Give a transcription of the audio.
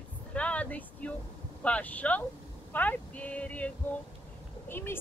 С радостью пошел по берегу. И.